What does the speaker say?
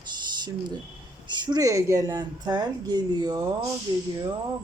Şimdi şuraya gelen tel geliyor, geliyor.